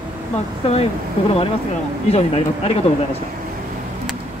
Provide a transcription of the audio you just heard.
まあ、汚いところもありますが、以上になります。ありがとうございました。